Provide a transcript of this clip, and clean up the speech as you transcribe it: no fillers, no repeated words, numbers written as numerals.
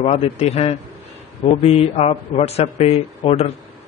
करवा देते हैं, वो भी आप व्हाट्सएप पे ऑर्डर।